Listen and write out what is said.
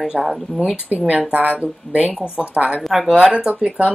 Muito pigmentado, bem confortável. Agora eu tô aplicando